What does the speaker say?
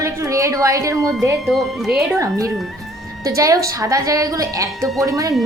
একটু রেড হোয়াইটের মধ্যে, তো রেডও না মেরুন। তো যাই হোক, সাদা জায়গাগুলো এত পরিমাণে।